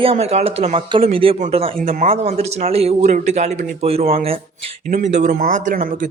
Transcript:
அறியாமை காலத்தில் மக்களும் இதே போன்று தான். இந்த மாதம் வந்துருச்சுனாலே ஊரை விட்டு காலி பண்ணி போயிடுவாங்க. இன்னும் இந்த ஒரு மாதத்தில் நமக்கு.